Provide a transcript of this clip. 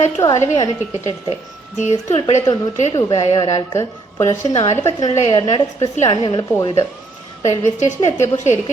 To ആലുവയാണ് ticket എടുത്തത്. GST ഉൾപ്പെടെ 97 രൂപയായ ഒരാൾക്ക്. പുലർച്ചെ 4:10-നുള്ള ഏറനാട് എക്സ്പ്രസ്സിലാണ് ഞങ്ങൾ പോയത്. റെയിൽവേ സ്റ്റേഷനിൽ എത്തിയപ്പോൾ ശരിക്കും